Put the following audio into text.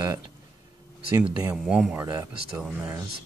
I've seen the damn Walmart app is still in there. That's